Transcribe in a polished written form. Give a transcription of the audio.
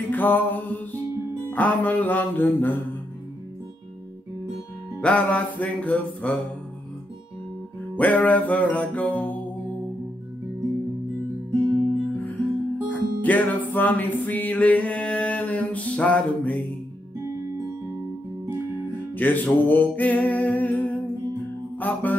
Because I'm a Londoner that I think of her wherever I go. I get a funny feeling inside of me, just walking up and